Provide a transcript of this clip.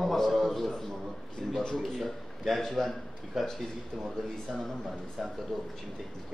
Allah razı olsun onu kim Zemin çok bakıyorsa. iyi. Gerçi ben birkaç kez gittim, orada Nisan Hanım var. Nisan Kadıoğlu, çim teknik.